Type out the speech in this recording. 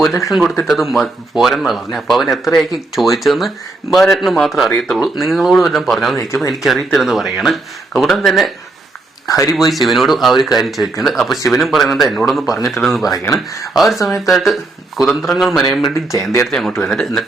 1 ലക്ഷം കൊടുത്തിട്ടത് പോരെന്നാ പറഞ്ഞു. അപ്പൊ അവൻ എത്രയായിരിക്കും ചോദിച്ചതെന്ന് ബാലേട്ടന് മാത്രമേ അറിയത്തുള്ളൂ. നിങ്ങളോട് വല്ലതും പറഞ്ഞോന്ന് ചോദിക്കുമ്പോൾ എനിക്കറിയത്തില്ലെന്ന് പറയാണ്. ഉടൻ തന്നെ ഹരി പോയി ശിവനോട് ആ ഒരു കാര്യം ചോദിക്കുന്നുണ്ട്. അപ്പൊ ശിവനും പറയുന്നുണ്ട് എന്നോടൊന്നും പറഞ്ഞിട്ടില്ലെന്ന് പറയുകയാണ്. ആ ഒരു സമയത്തായിട്ട് കുതന്ത്രങ്ങൾ മനയാൻ വേണ്ടി ജയന്തിയേട്ടത്തി അങ്ങോട്ട് വരുന്നുണ്ട്. എന്നിട്ട്